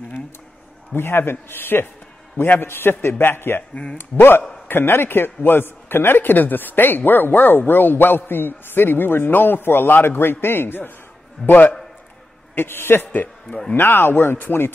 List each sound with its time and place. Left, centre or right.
0.9 s a man's voice: left
12.5 s a man's voice: left